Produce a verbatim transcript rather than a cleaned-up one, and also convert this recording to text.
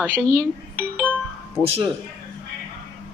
声音。不是。